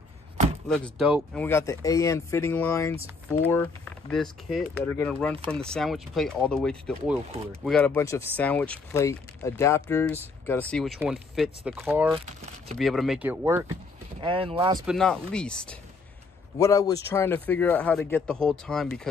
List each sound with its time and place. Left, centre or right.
0.7 s speech: centre
14.2 s speech: centre
14.9 s speech: centre